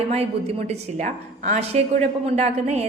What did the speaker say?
ബുദ്ധിമുട്ടിച്ചില്ല. ആശയക്കുഴപ്പമുണ്ടാക്കുന്ന.